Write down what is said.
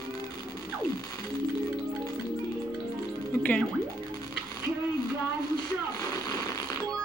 Okay. Hey guys, what's up?